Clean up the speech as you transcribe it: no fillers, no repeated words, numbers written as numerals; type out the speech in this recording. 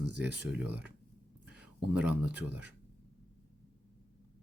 Diye söylüyorlar. Onları anlatıyorlar.